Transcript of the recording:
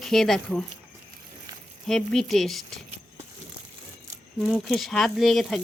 খেয়ে দেখো, heavy taste, মুখে স্বাদ লেগে থাকবে।